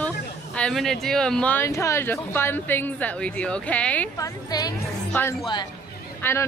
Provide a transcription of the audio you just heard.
I'm gonna do a montage of fun things that we do, okay? Fun things? Fun. What? I don't